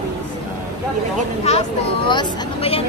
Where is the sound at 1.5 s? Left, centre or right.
Centre.